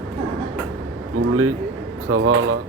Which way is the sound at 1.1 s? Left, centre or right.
Right.